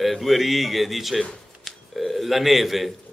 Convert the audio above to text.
Due righe, dice la neve.